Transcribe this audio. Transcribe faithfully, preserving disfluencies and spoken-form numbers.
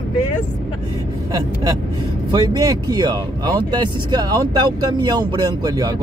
Cabeça. Foi bem aqui, ó. Onde tá esses, onde tá o caminhão branco ali, ó.